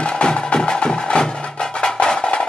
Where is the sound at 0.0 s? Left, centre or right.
Left.